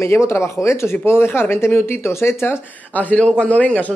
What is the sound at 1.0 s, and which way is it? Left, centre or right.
Speech, left.